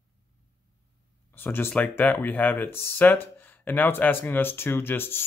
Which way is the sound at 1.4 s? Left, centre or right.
Left.